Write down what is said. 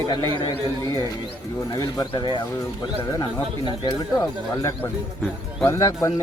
ಕಡಲೆ ಗಿಡದಲ್ಲಿ ಇವು ನವಿಲು ಬರ್ತವೆ, ಅವು ಇವು ಬರ್ತವೆ, ನಾನು ಹೋಗ್ತೀನಿ ಅಂತ ಹೇಳ್ಬಿಟ್ಟು ಹೊಲ್ದಕ್ಕೆ ಬಂದ್ರು. ಹೊಲ್ದಕ್ಕೆ ಬಂದ.